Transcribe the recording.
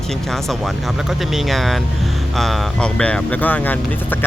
ชิงช้าสวรรค์ครับแล้วก็จะมีงาน ออกแบบแล้วก็งานนิทรรศกา